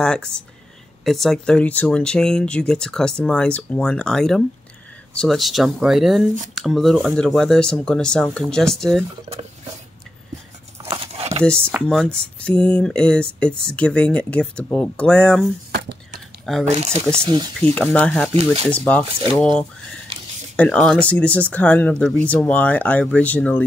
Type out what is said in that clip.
It's like 32 and change. You get to customize one item. So let's jump right in. I'm a little under the weather, so I'm going to sound congested. This month's theme is It's Giving Giftable Glam. I already took a sneak peek. I'm not happy with this box at all. And honestly, this is kind of the reason why I originally